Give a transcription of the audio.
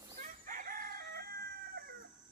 (no speech)